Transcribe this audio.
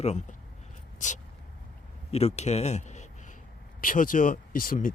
이렇게 펴져 있습니다.